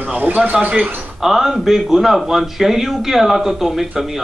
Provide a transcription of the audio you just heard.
होगा ताकि आम बेगुनाह अफगान शहरियों की हलाकतों में कमी।